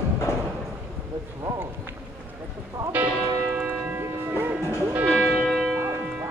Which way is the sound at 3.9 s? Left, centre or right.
Right.